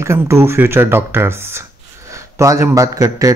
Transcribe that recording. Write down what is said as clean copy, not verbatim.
Welcome to future doctors. तो आज हम बात करते हैं।